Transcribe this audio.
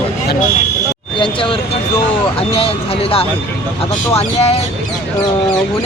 धन्यवाद. यांच्यावरती जो अन्याय झालेला आहे, आता तो अन्याय होण्या.